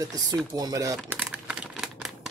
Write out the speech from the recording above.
Let the soup warm it up.